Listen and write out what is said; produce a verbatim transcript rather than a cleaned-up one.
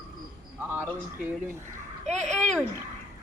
ആറ് മിനിറ്റ്, ഏഴ് മിനിറ്റ്. ഏ- ഏഴ് മിനിറ്റ്.